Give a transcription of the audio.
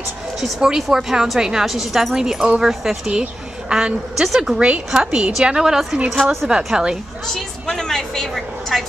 She's 44 pounds right now. She should definitely be over 50. And just a great puppy. Jana, what else can you tell us about Kelly? She's one of my favorite types.